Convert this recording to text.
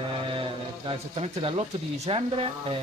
Esattamente dall'8 di dicembre.